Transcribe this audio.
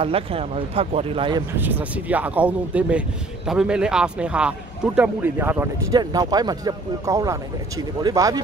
လက်ခံရမှာပဲ။ ဖက်ကွာဒီလာရဲ့ Manchester City ကအကောင်းဆုံးသင်းပဲ။ဒါပေမဲ့လည်း Arsenal ဟာတိုးတက်မှုတွေများသွားတယ်။ဒီတက်နောက်ပိုင်းမှာဒီတက်ပိုကောင်းလာနိုင်တဲ့အခြေအနေပေါ့လေ။ဘာဖြစ်